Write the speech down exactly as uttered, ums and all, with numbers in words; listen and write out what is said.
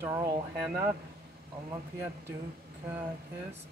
Daryl Hannah, Olympia Dukakis.